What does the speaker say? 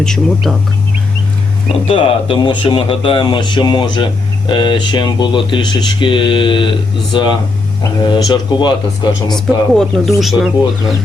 Чому так? Ну так, тому що ми гадаємо, що може ще їм було трішечки жаркувато, скажімо так. Спекотно, душно. Спекотно.